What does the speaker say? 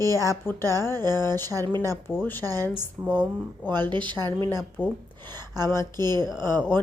এই আপুটা শারমিন আপু, সায়েন্স মম ওয়ার্ল্ডের শারমিন আপু আমাকে।